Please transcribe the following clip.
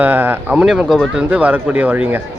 அம்மணியம்மன் கோபுரத்துலேருந்து வரக்கூடிய வழிங்க.